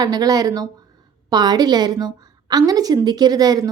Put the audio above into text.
കണ്ണുകളായിരുന്നു. പാടില്ലായിരുന്നു, അങ്ങനെ ചിന്തിക്കരുതായിരുന്നു.